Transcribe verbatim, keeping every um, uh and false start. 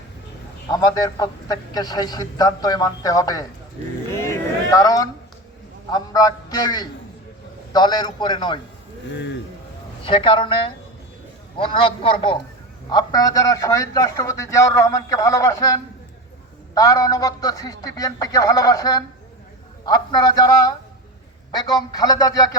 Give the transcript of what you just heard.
আমাদের প্রত্যেককে সেই সিদ্ধান্তই মানতে হবে, কারণ আমরা কেউই দলের উপরে নই। সে কারণে অনুরোধ করব, আপনারা যারা শহীদ রাষ্ট্রপতি জিয়াউর রহমানকে ভালোবাসেন, তার অনবদ্য সৃষ্টি বিএনপিকে ভালোবাসেন, আপনারা যারা বেগম খালেদা জিয়াকে।